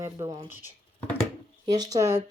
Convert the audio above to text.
Jakby łączyć. Jeszcze.